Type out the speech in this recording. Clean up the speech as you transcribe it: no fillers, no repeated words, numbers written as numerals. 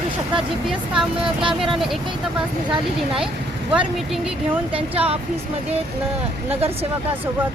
शकता, GPS कॅमेराने एकही तपासणी झालेली नाही. वर मिटिंगी घेऊन त्यांच्या ऑफिसमध्ये नगरसेवकासोबत.